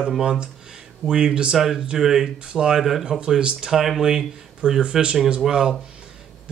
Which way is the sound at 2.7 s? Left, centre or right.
Centre.